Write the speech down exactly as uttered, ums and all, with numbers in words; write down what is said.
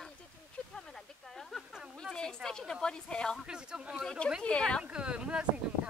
이제 좀 cute하면 안 될까요? 이제 섹시도 버리세요. 그렇지, 좀 뭐 이제 로맨틱한 그 문학생 좀.